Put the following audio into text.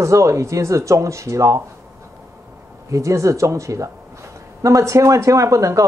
时候已经是中期了，已经是中期了。那么千万千万不能够。